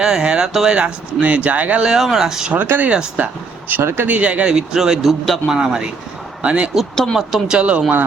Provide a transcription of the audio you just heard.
হেরা তো ভাই রাস্তা মানে জায়গা লয়েও সরকারি রাস্তা, সরকারি জায়গার ভিতরে ভাই ধূপধাপ মারামারি, মানে উত্তম মধ্যম চলো।